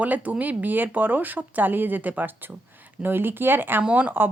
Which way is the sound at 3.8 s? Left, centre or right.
Right.